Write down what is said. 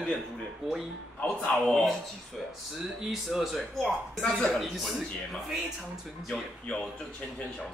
初恋，国一，好早哦。国一是几岁啊？ 11、12岁。哇，那是很纯洁嘛？非常纯洁。有就牵牵小。